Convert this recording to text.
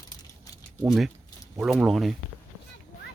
오메 몰랑몰랑하네.